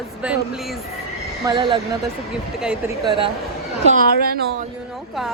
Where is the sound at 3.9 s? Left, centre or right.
Right.